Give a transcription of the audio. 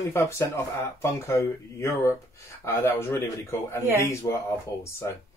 25% off at Funko Europe. That was really, really cool. And these were our pulls. So.